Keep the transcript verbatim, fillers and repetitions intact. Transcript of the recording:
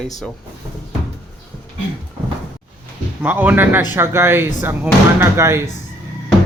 Guys, oh. Mauna na siya, guys, ang humana, guys.